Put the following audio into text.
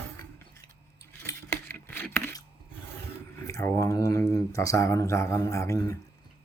Ako ang sasaka nung saka ng aking.